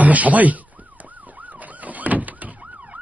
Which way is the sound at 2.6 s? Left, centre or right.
Right.